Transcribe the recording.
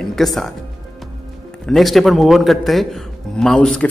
के साथ। नेक्स्ट पर मूव ऑन करते हैं माउस के।